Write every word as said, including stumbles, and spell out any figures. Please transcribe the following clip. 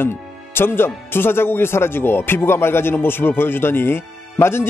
점점 주사 자국이 사라지고 피부가 맑아지는 모습을 보여주더니 맞은 지